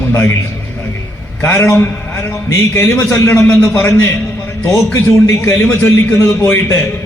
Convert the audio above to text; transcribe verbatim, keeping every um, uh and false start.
ഉണ്ടാകില്ല. കാരണം നീ കലിമ ചൊല്ലണമെന്ന് പറഞ്ഞ് തോക്ക് ചൂണ്ടി കലിമ ചൊല്ലിക്കുന്നത് പോയിട്ട്.